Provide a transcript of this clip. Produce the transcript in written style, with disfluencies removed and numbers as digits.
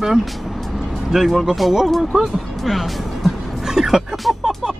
Jay, you want to go for a walk real quick? Yeah.